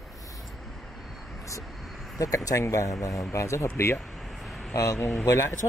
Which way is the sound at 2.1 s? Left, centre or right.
Left.